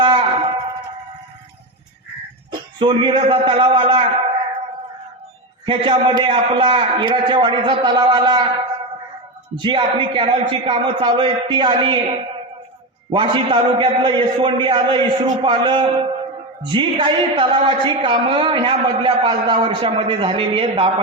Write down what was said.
सोनगिराचा तलाव आला, ह्याच्यामध्ये आपला इराच्या वाडीचा तलाव आला, जी आपली कॅनॉलची कामं चालू आहेत ती आली, वाशी तालुक्यातलं येसवंडी आलं, इसरूप आलं. जी काही तलावाची कामं ह्या मधल्या 5-10 वर्षामध्ये झालेली आहेत, 10.